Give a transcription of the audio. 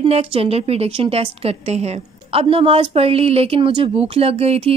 Next gender prediction test करते हैं। अब नमाज़ पढ़ ली, लेकिन मुझे भूख लग गई थी।